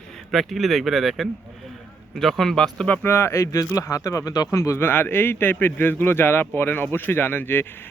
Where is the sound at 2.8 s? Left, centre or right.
Left.